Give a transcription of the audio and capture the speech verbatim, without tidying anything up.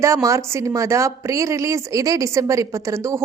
Mark ಸಿನಿಮಾದ pre release ಇದೇ December ಇಪ್ಪತ್ತರಂದು.